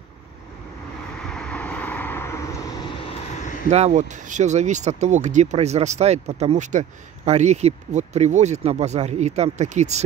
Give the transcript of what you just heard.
Да, вот все зависит от того, где произрастает, потому что орехи вот привозят на базар, и там такие цены.